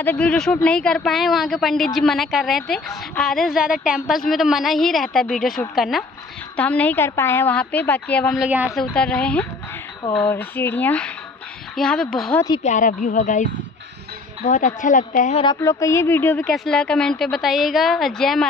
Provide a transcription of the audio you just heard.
Video shoot नहीं कर पाए, वहाँ के पंडित जी मना कर रहे थे। आधे से ज़्यादा टेम्पल्स में तो मना ही रहता है वीडियो शूट करना, तो हम नहीं कर पाए हैं वहाँ पे। बाकी अब हम लोग यहाँ से उतर रहे हैं और सीढ़ियाँ, यहाँ पे बहुत ही प्यारा व्यू है गाइस, बहुत अच्छा लगता है। और आप लोग का ये वीडियो भी कैसा लगा कमेंट पे बताइएगा। जय माता।